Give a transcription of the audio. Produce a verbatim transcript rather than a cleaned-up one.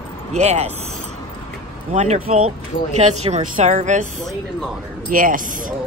Yes. Wonderful Clean. Customer service. Clean and modern. Yes.